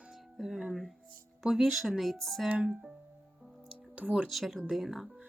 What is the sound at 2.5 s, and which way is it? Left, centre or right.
Speech, right.